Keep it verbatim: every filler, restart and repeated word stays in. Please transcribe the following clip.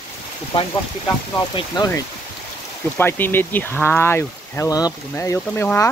O pai não gosta de ficar no alpendre não, gente. Porque o pai tem medo de raio, relâmpago, né? E eu também vou.